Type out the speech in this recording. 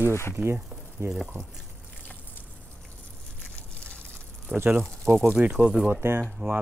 हो चुकी है, ये देखो। तो चलो कोकोपीट को भिगोते हैं, वहाँ।